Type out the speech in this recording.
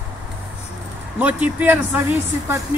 Но теперь зависит от